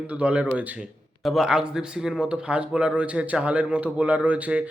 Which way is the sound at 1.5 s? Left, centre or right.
Centre.